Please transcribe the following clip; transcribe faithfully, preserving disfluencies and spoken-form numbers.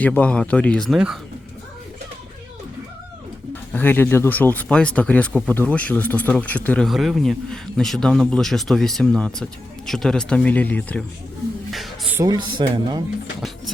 Є багато різних. Гелі для душу Old Spice так різко подорожчали, сто сорок чотири гривні. Нещодавно було ще сто вісімнадцять, чотириста мілілітрів. Сульсена.